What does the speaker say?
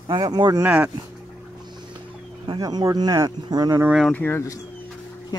I got more than that. I got more than that running around here. I just can't.